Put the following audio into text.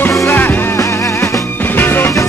Side. So just